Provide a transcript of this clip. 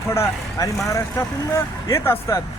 मराठवाडा आणि महाराष्ट्रातून येत असतात.